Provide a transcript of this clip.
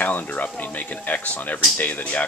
Calendar up and he'd make an X on every day that he